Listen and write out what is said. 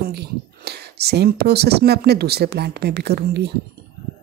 Same process मैं अपने दूसरे प्लांट में भी करूँगी।